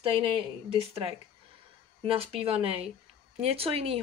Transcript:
Stejný diss track, naspívaný, něco jiného.